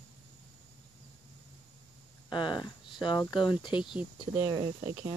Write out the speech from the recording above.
So I'll go and take you to there if I can.